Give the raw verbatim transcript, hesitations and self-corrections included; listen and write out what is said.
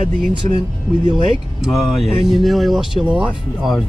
Had the incident with your leg. Oh, yes. And you nearly lost your life. I